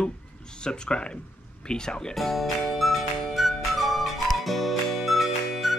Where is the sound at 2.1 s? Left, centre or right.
Centre.